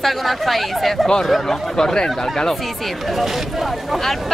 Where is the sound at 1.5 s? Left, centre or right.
Centre.